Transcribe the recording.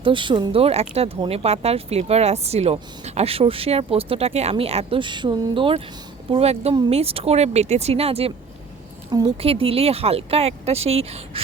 এত সুন্দর একটা ধনে পাতার ফ্লেভার আসছিল। আর সর্ষে আর পোস্তটাকে আমি এত সুন্দর পুরো একদম মিক্সড করে বেটেছি না যে মুখে দিলে হালকা একটা সেই।